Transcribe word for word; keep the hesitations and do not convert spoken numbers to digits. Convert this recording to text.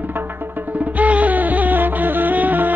(no speech)